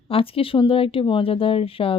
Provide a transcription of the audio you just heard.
আজকে সুন্দর একটি মজাদার